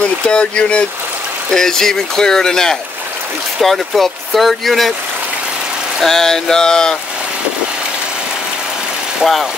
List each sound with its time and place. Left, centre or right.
0.0 s speech: centre
1.5 s speech: centre
6.0 s speech: centre
9.2 s speech: centre